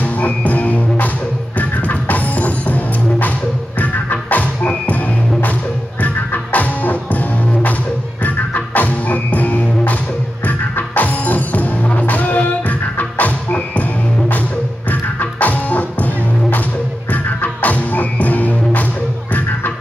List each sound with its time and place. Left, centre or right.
0.0 s music: left
14.9 s music: left